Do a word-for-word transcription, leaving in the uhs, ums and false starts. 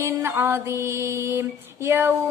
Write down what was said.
عظيم.